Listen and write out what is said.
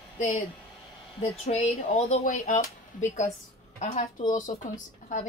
The tray all the way up because I have to also have